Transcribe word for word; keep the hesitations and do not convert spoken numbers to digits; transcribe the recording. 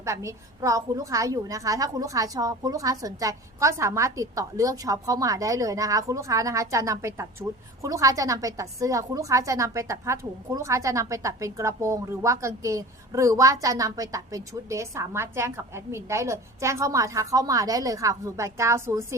แบบนี้รอคุณลูกค้าอยู่นะคะ ถ้าคุณลูกค้าชอบคุณลูกค้าสนใจก็สามารถติดต่อเลือกช็อปเข้ามาได้เลยนะคะ คุณลูกค้านะคะจะนำไปตัดชุด คุณลูกค้าจะนำไปตัดเสื้อ คุณลูกค้าจะนำไปตัดผ้าถุง คุณลูกค้าจะนำไปตัดเป็นกระโปรง หรือว่ากางเกง หรือว่าจะนำไปตัดเป็นชุดเดรสสามารถแจ้งกับแอดมินได้เลย แจ้งเข้ามาทักเข้ามาได้เลยค่ะ ศูนย์ แปด เก้า ศูนย์ สี่